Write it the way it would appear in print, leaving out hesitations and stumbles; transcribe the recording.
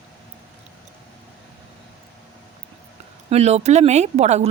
আমি লো ফ্লেমে বড়াগুলো।